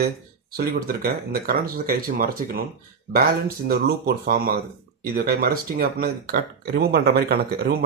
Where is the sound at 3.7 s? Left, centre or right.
Right.